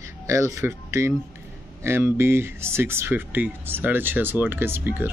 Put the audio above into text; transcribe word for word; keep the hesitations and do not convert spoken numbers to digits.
L fifteen M B six fifty साढ़े छः सौ वाट का स्पीकर।